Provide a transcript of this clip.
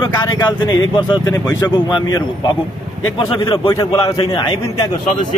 कार्यकाल चाहिँ एक वर्ष चाहिँ भइसक्यो, उहाँ मेयर भएको एक वर्षभित्र बैठक बोलाएको छैन। हामी पनि त्यहाँको सदस्य।